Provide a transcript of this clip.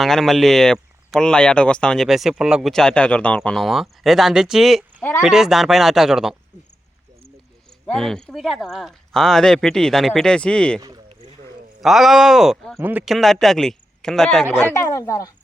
కానీ మళ్ళీ పుల్ల ఏటకు వస్తామని చెప్పేసి పుల్ల గుచ్చి అరిటాకు చూద్దాం అనుకున్నాము. లేదా దాన్ని తెచ్చి పెట్టేసి దానిపైన అరిటాకు చూద్దాం. అదే పెట్టి దాన్ని పెట్టేసి ఆగు, ముందు కింద అరిటాకులు, కింద అరిటాకులు.